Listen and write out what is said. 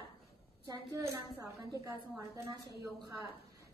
ฉันชื่อนางสาวกันธิกาสงวนรัตนชัยยงค่ะ